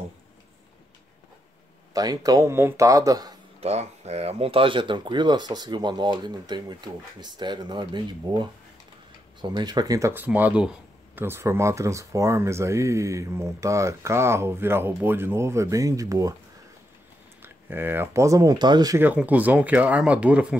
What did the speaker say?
Tá então montada, tá? A montagem é tranquila, só seguir o manual ali, não tem muito mistério não, é bem de boa. Somente para quem está acostumado a transformar Transformers aí, montar carro, virar robô de novo, é bem de boa. Após a montagem eu cheguei à conclusão que a armadura funciona.